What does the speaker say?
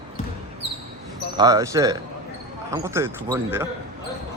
아, 아저씨. 한 쿼터에 두 번인데요?